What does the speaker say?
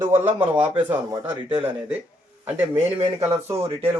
అందువల్ల మనం ఆపేసాం అనమాట రిటైల్ అనేది. అంటే main main colours retail.